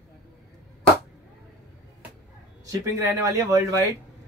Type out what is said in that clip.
Shipping रहने वाली है वर्ल्ड वाइड।